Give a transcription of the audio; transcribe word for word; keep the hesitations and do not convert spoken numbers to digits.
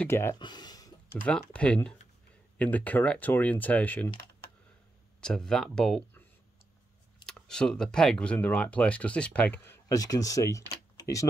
To get that pin in the correct orientation to that bolt so that the peg was in the right place, because this peg, as you can see, it's not.